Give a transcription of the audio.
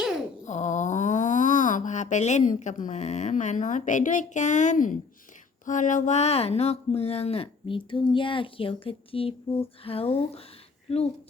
อ๋อ พาไปเล่นกับหมา หมาน้อยไปด้วยกัน พอละว่านอกเมืองอ่ะมีทุ่งหญ้าเขียวขจีภูเขา ลูก